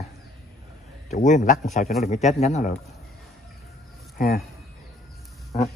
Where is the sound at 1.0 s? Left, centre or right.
Left.